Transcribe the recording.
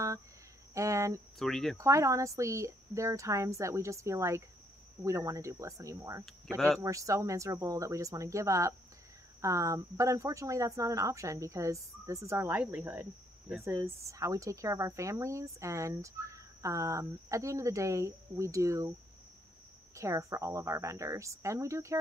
And so what do you do? Quite honestly, there are times that we just feel like we don't want to do Bliss anymore. Give up. We're so miserable that we just want to give up. But unfortunately, that's not an option because this is our livelihood. Yeah. This is how we take care of our families. And at the end of the day, we do care for all of our vendors, and we do care.